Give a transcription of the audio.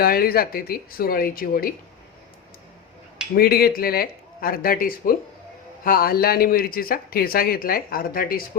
गाळली जाते ती सुरळीची वडी. मीठ घेतलेलं आहे अर्धा टीस्पून. हा आलं आणि मिरचीचा ठेचा घेतला आहे अर्धा टीस्पून.